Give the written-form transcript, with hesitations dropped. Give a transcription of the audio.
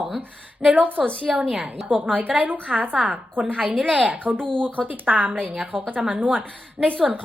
ในโลกโซเชียลเนี่ยปวกน้อยก็ได้ลูกค้าจากคนไทยนี่แหละเขาดูเขาติดตามอะไรอย่างเงี้ยเขาก็จะมานวดในส่วน